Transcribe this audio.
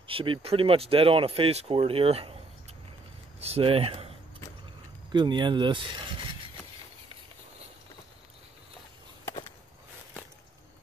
Should be pretty much dead on a face chord here. Let's see. Good on the end of this.